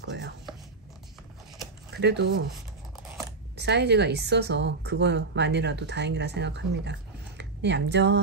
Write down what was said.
거예요. 그래도 사이즈가 있어서 그거만이라도 다행이라 생각합니다. 얌전.